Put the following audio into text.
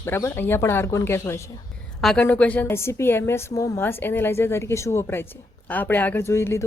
બરાબર? અહીંયા પણ આર્ગોન ગેસ હોય છે. આગળનો ક્વેશ્ચન, આઈસીપી એમએસમાં માસ એનાલાઇઝર તરીકે શું વપરાય છે? આ આપણે આગળ જોઈ લીધું.